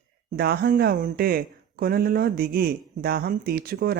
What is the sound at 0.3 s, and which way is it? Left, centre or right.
Speech, right.